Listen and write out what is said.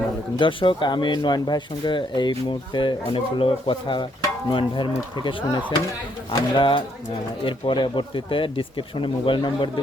আলাইকুম। দর্শক, আমি নয়ন ভাইয়ের সঙ্গে এই মুহূর্তে অনেকগুলো কথা নয়ন ভাইয়ের মুখ থেকে শুনেছেন। আমরা এর পরবর্তীতে ডিসক্রিপশনে মোবাইল নম্বর।